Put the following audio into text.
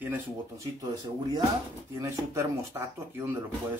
Tiene su botoncito de seguridad, tiene su termostato aquí donde lo puedes